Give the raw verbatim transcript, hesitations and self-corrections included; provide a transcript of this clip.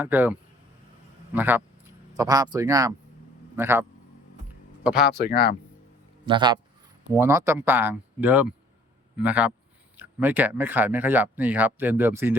เดิม นะครับ สภาพสวยงาม นะครับ สภาพสวยงาม นะครับ หัวน็อตต่างๆเดิม นะครับ ไม่แกะไม่ไขไม่ขยับนี่ครับเดิมเดิมซีล